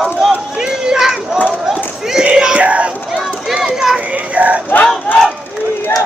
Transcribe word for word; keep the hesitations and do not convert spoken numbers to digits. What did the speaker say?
C M! C M! C M!